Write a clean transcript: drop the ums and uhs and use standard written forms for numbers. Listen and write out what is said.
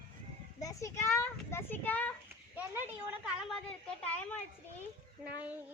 தசிகா, தசிகா, என்னடி உனக்கு கிளம்பாத இருக்க? டைம் ஆயிடுச்சுடி. நான்.